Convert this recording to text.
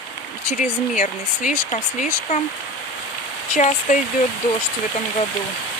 Чрезмерный, слишком-слишком часто идет дождь в этом году.